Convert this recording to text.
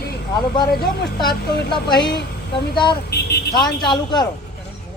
હાલ ઉભા રહેજો, હું સ્ટાર્ટ કરું એટલે પછી તમે તાર ખાન ચાલુ કરો.